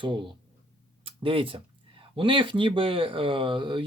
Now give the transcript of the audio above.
Соло. Дивіться, у них ніби.